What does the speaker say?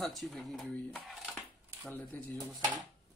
अच्छी पैकिंग की हुई है। कर लेते हैं चीज़ों को साइड।